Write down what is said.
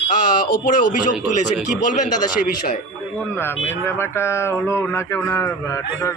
ওপরে অভিযোগ তুলেছেন, কি বলবেন দাদা সে বিষয়ে? দেখুন, মেন ব্যাপারটা হলো ওনাকে ওনার টোটাল।